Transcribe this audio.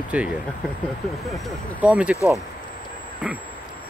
이게. 껌이지, 껌.